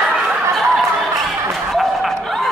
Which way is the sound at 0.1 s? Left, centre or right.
Centre.